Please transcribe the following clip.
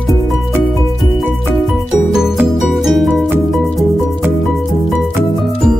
(no speech)